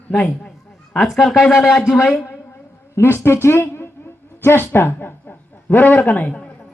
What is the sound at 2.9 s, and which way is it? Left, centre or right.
A man's voice, left.